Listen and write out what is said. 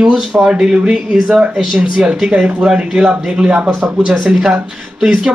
Use for delivery is essential, ठीक है। ये पूरा डिटेल आप देख लो, यहाँ पर सब कुछ ऐसे लिखा है। तो इसके